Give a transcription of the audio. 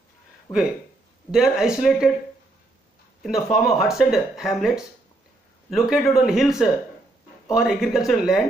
Okay, they are isolated in the form of huts and hamlets, located on hills or agricultural land.